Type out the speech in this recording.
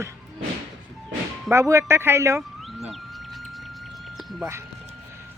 বাবু একটা খাইলো। না। বাহ।